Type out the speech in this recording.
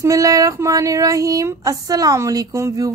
बिस्मिल्लाहिर्रहमानिर्रहीम। अस्सलाम वालेकुम।